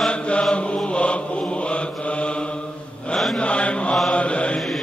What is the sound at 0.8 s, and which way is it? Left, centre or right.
Mantra, left.